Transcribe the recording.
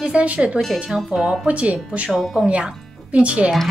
第三世多杰羌佛不仅不收供养，并且还。